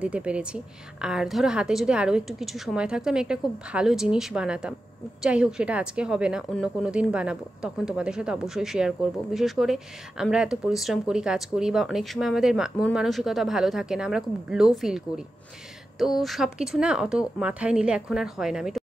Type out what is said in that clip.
দিতে পেরেছি। আর ধরো হাতে যদি আরও একটু কিছু সময় থাকতো, আমি একটা খুব ভালো জিনিস বানাতাম। যাই হোক, সেটা আজকে হবে না, অন্য কোনো দিন বানাবো, তখন তোমাদের সাথে অবশ্যই শেয়ার করব। বিশেষ করে আমরা এত পরিশ্রম করি, কাজ করি, বা অনেক সময় আমাদের মন মানসিকতা ভালো থাকে না, আমরা খুব লো ফিল করি। তো সব কিছু না অত মাথায় নিলে এখন আর হয় না। আমি।